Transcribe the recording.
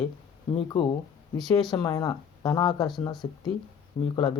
మీకు విశేషమైన ధనాకర్షణ శక్తి మీకు లభిస్తుంది.